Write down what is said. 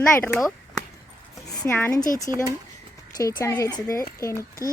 ഒന്നായിട്ടുള്ളൂ. ഞാനും ചേച്ചിയിലും ചേച്ചിയാണ് ജയിച്ചത്. എനിക്ക്.